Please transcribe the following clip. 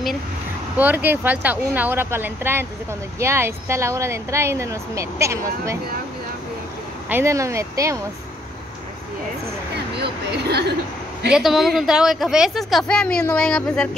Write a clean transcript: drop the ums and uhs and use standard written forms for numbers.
Miren, porque falta una hora para la entrada, entonces cuando ya está la hora de entrar, ahí donde nos metemos, pues. Cuidado, cuidado, cuidado, cuidado. Ahí donde nos metemos. Así es. Así, amigo pegado. Ya tomamos un trago de café. Esto es café, amigos, no vayan a pensar que